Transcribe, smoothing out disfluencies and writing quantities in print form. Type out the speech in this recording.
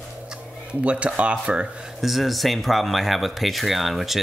What to offer. This is the same problem I have with Patreon, which